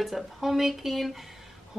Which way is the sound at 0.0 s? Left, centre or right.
Centre.